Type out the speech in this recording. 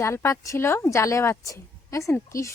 জাল পাচ্ছিল, জালে পাচ্ছে, দেখছেন কি।